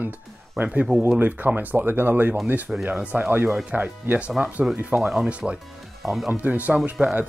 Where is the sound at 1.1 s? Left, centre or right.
Right.